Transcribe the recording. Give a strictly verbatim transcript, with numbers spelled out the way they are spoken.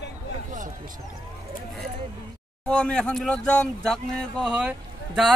আকৌ আমি এখন বিলত যাম, যাক নেকি কোৱা হয়।